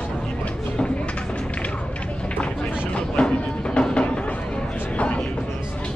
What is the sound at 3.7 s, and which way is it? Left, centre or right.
Music, left.